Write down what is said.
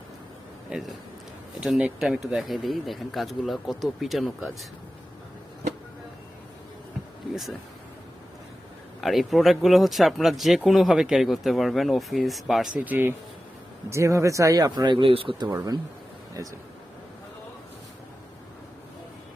এই যে এটা নেকটা আমি একটু দেখাই দিই, দেখেন কাজগুলো কত পিটানো কাজ, ঠিক আছে। আর এই প্রোডাক্টগুলো হচ্ছে আপনারা যে কোনোভাবে ক্যারি করতে পারবেন, অফিস, ভার্সিটি, যেভাবে চাই আপনারা এগুলো ইউজ করতে পারবেন। এই যে।